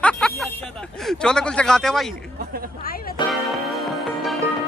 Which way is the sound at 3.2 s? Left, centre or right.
Centre.